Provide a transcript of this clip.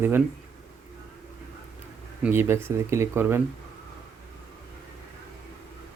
দিবেন, give অ্যাক্সেসে click করবেন।